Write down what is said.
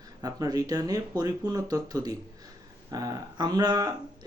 আপনার রিটার্নে পরিপূর্ণ তথ্য দিন। আমরা।